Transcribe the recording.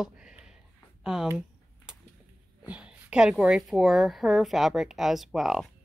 category for her fabric as well.